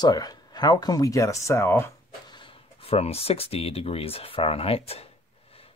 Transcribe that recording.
So, how can we get a cell from 60 degrees Fahrenheit